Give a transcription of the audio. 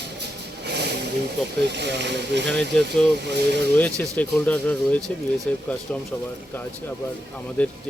দুই পক্ষে এখানে যেহেতু এরা রয়েছে, স্টেক হোল্ডাররা রয়েছে, বিএসএফ, কাস্টম, সবার কাজ। আবার আমাদের যে